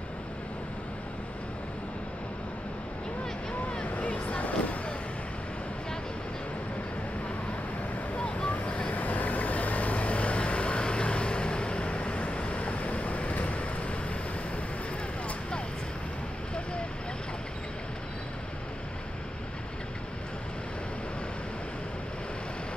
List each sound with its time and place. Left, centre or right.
3.8 s music: left
8.5 s vehicle: left